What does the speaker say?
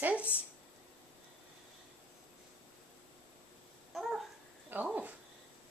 Oh.